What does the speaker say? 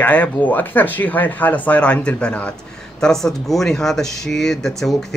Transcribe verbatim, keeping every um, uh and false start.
عيب، وأكثر شيء هاي الحالة صايرة عند البنات. ترى صدقوني هذا الشيء دا تسووه كثير.